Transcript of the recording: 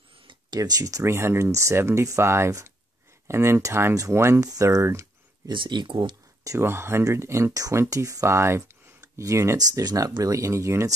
gives you 375, and then times 1/3 is equal to 125 units. There's not really any units.